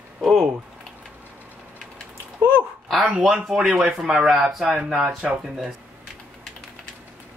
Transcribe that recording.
Oh. Woo. I'm 140 away from my wraps. I am not choking this.